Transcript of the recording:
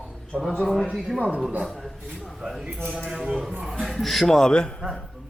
Challenger 12'yi kim aldı buradan? Şu mu abi?